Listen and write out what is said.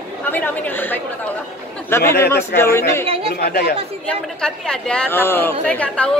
Amin amin, yang terbaik udah tahu lah. Tapi memang sejauh ini belum ada ya. Yang mendekati ada, tapi saya nggak tahu.